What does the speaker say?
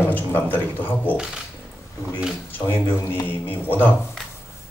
좀 남다르기도 하고, 그리고 우리 정혜인 배우님이 워낙